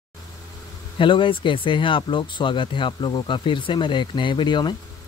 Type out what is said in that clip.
Hello guys, कैसे हैं आप लोग? स्वागत है आप लोगों का फिर से मेरे एक नए वीडियो में।